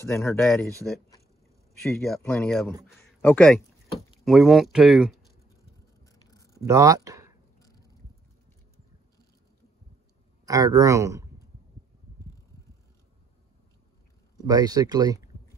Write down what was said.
Than her daddy's, that she's got plenty of them. Okay, we want to dot our drone. Basically.